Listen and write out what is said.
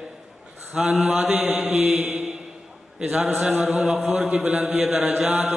खानवादे की इज़हार हुसैन मरहूम मग़फ़ूर की बुलंदी दर्जात।